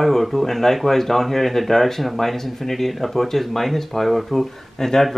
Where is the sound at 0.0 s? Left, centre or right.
Centre.